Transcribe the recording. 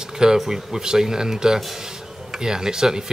Curve we've seen, and yeah, and it certainly